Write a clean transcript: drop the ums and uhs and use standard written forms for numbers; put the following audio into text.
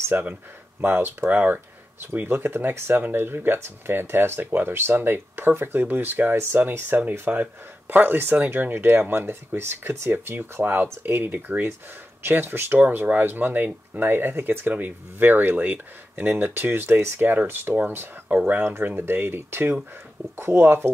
7 miles per hour. So we look at the next 7 days, we've got some fantastic weather. Sunday, perfectly blue skies, sunny, 75. Partly sunny during your day on Monday. I think we could see a few clouds, 80 degrees. Chance for storms arrives Monday night. I think it's going to be very late. And into Tuesday, scattered storms around during the day, 82. We'll cool off a